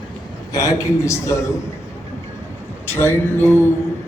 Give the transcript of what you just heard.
Packing ఇస్తారు. ట్రైన్లు.